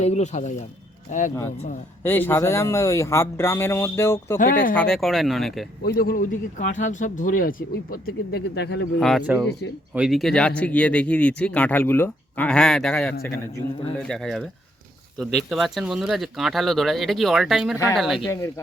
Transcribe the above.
এগুলো সাদা জাম একদম। হ্যাঁ। এই সাদা জাম ওই হাফ ড্রামের মধ্যেও তো কেটে ছাদে করেন অনেকে। ওই দেখুন ওইদিকে কাঁঠাল সব ধরে আছে, ওই পর থেকে দেখালে বোঝা যাবে, আচ্ছা, বুঝেছেন? ওইদিকে যাচ্ছি, গিয়ে দেখিয়ে দিচ্ছি কাঁঠালগুলো। হ্যাঁ দেখা যাচ্ছে, এখানে জুম করলে দেখা যাবে। তো দেখতে পাচ্ছেন বন্ধুরা যে কাঁঠালও ধরে, এটা কি অল টাইমের কাঁঠাল নাকি?